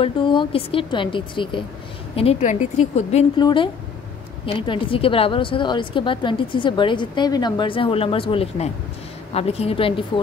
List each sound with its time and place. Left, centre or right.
0.0 s speech: centre